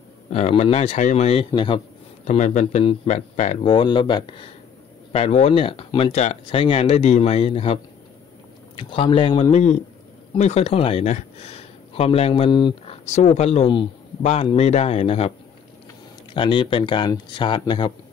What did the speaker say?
มันน่าใช้ไหมนะครับทำไมมันเป็นแบต 8 โวลต์แล้วแบต 8 โวลต์เนี่ยมันจะใช้งานได้ดีไหมนะครับ ความแรงมันไม่ค่อยเท่าไหร่นะ ความแรงมันสู้พัดลมบ้านไม่ได้นะครับ อันนี้เป็นการชาร์จนะครับ